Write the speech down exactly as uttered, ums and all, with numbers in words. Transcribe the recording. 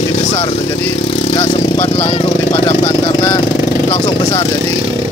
Besar, jadi nggak sempat langsung dipadamkan karena langsung besar. Jadi.